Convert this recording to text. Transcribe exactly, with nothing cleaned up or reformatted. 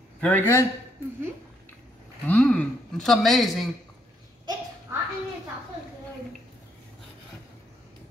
Very good? Mm-hmm. Mmm, it's amazing. It's hot and it's also good.